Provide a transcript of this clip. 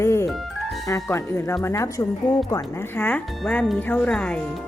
เลขก่อนอื่นเรามานับชมพู่ก่อนนะคะ ว่ามีเท่าไหร่